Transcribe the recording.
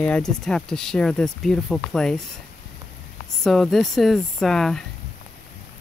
I just have to share this beautiful place. So this is